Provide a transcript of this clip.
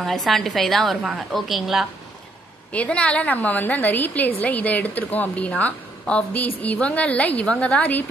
75 தான் வருவாங்க. ஓகேங்களா? எதனால் நம்ம வந்து அந்த ரீப்ளேஸில் இதை எடுத்திருக்கோம் அப்படின்னா, ஆஃப் these இவங்களில் இவங்க தான்.